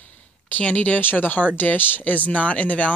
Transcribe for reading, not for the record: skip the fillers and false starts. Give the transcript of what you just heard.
Candy dish or the heart dish is not in the